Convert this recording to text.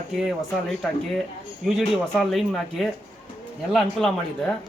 ಹಾಕಿ, ಹೊಸ ಲೈಟ್ ಹಾಕಿ, UGD ಹೊಸ line ಹಾಕಿ ಎಲ್ಲ ಅನುಕೂಲ ಮಾಡಿದೆ.